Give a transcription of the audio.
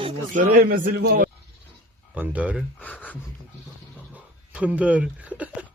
Старий, ми зі Львова. Пандери? Пандери.